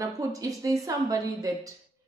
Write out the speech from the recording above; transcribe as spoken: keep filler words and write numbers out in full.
I put, if there's somebody that.